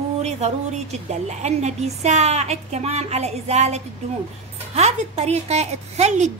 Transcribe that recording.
ضروري جدا، لأنه بيساعد كمان على إزالة الدهون. هذه الطريقة تخلي.